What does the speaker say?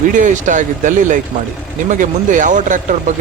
Video ಇಷ್ಟ ಆಗಿದ್ದಲ್ಲಿ like ಮಾಡಿ. ನಿಮಗೆ ಮುಂದೆ ಯಾವ ಟ್ರ್ಯಾಕ್ಟರ್ ಬಗ್ಗೆ.